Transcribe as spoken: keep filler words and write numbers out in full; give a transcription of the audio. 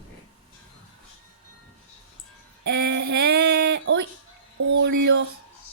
Ehe, oy, olo.